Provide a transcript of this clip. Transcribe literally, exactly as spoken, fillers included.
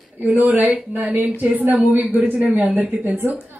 You know, right? నేను చేసిన movie గురించి నేను మీ అందరికీ తెలుసు.